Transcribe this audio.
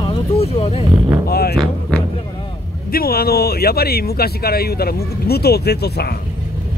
あの当時はね、はい。でもやっぱり昔から言うたら武藤 Z さん。